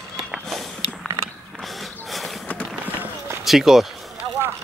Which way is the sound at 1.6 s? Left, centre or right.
Centre.